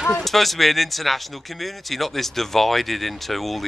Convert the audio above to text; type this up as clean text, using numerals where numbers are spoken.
It's supposed to be an international community, not this divided into all